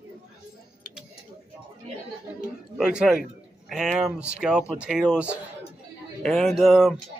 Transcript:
Looks like ham, scalloped potatoes, and